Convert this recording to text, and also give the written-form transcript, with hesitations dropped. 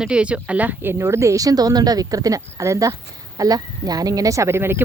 എന്നിട്ട് ചോദിച്ചു, അല്ല എന്നോട് ദേഷ്യം തോന്നുന്നുണ്ടോ വിക്രത്തിന്? അതെന്താ? അല്ല ഞാനിങ്ങനെ ശബരിമലയ്ക്ക്